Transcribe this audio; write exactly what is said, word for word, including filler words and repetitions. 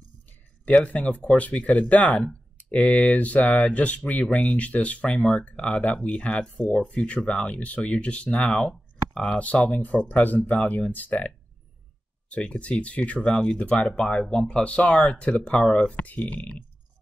The other thing, of course, we could have done is uh, just rearrange this framework uh, that we had for future value. So you're just now uh, solving for present value instead. So you can see it's future value divided by one plus r to the power of t.